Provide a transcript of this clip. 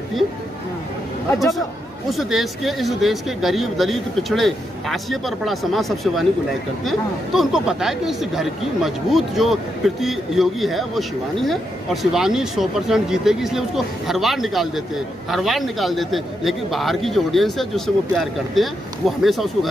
उस देश के, इस देश के गरीब, दलित, पिछड़े, हाशिए पर पड़ा समाज सब शिवानी को लाइक करते हैं। तो उनको पता है कि इस घर की मजबूत जो प्रतियोगी है वो शिवानी है और शिवानी 100% जीतेगी, इसलिए उसको हर बार निकाल देते हैं, हर बार निकाल देते हैं। लेकिन बाहर की जो ऑडियंस है जिससे वो प्यार करते हैं वो हमेशा उसको।